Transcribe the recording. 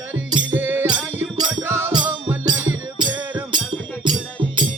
அருகிலே அணியும் போட்டோம் மல்லரிரு பேரும்.